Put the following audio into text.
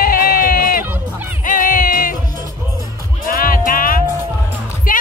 Nada.